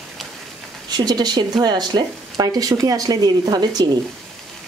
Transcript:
সুজিটা সেদ্ধ হয়ে আসলে, পানিটা শুকিয়ে আসলে দিয়ে দিতে হবে চিনি।